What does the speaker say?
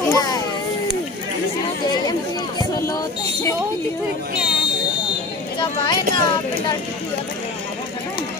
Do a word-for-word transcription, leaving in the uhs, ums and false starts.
ᱪᱟᱵᱟᱭᱮᱱᱟ।